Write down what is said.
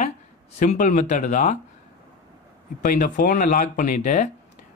Simple method தான். இப்போ இந்த ஃபோனை லாக் பண்ணிவிட்டு